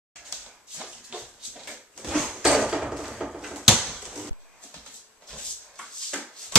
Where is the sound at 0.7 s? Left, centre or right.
Centre.